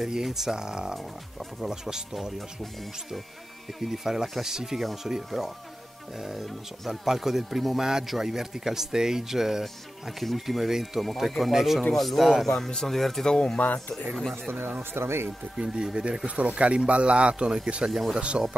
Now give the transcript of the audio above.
Esperienza ha proprio la sua storia, il suo gusto, e quindi fare la classifica non so dire, però non so, dal palco del 1° maggio ai Vertical Stage, anche l'ultimo evento Motel Connection All Star, mi sono divertito come un matto, è rimasto nella nostra mente, quindi vedere questo locale imballato, noi che saliamo da sopra.